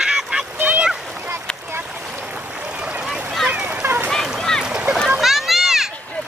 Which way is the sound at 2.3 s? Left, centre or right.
Right.